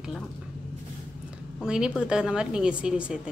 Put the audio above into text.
உங்கள் இனிப்புக்கு தகுந்த மாதிரி நீங்கள் சீனி சேர்த்து.